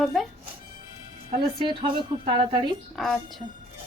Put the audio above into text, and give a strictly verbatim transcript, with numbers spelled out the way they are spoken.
হবে? তাহলে সেট হবে খুব তাড়াতাড়ি। আচ্ছা।